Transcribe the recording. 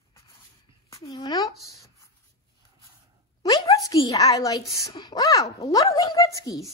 Anyone else? Wayne Gretzky highlights. Wow, a lot of Wayne Gretzkys.